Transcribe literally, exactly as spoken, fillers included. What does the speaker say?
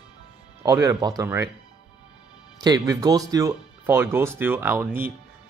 All the way at the bottom, right? Okay, with gold steel, for gold steel, I'll need